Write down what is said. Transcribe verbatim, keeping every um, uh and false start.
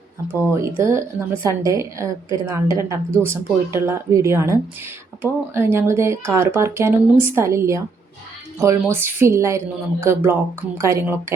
അപ്പോൾ ഇത് നമ്മൾ സൺഡേ പെരുന്നാളിന്റെ രണ്ടാമത്തെ ദിവസം പോയിട്ടുള്ള വീഡിയോ ആണ്. അപ്പോൾ ഞങ്ങളിത് കാറ് പാർക്ക് ചെയ്യാനൊന്നും സ്ഥലമില്ല, ഓൾമോസ്റ്റ് ഫില്ലായിരുന്നു നമുക്ക് ബ്ലോക്കും കാര്യങ്ങളൊക്കെ.